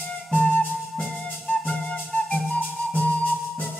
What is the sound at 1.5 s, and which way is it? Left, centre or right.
Flute, left.